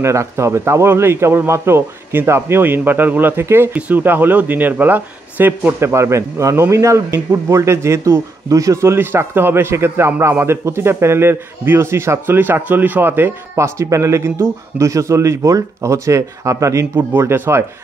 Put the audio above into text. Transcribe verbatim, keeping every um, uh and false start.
রাখতে হবে। তা হলেই কেবলমাত্র কিন্তু আপনি ওই ইনভার্টারগুলো থেকে কিছুটা হলেও দিনের বেলা সেভ করতে পারবেন। Nominal input voltage যেহেতু দুইশো চল্লিশ রাখতে হবে, সেক্ষেত্রে আমরা আমাদের প্রতিটা প্যানেলের ভিওসি সাতচল্লিশ আটচল্লিশ হওয়াতে পাঁচটি প্যানেলে কিন্তু দুইশো চল্লিশ ভোল্ট হচ্ছে আপনার ইনপুট ভোল্টেজ হয়।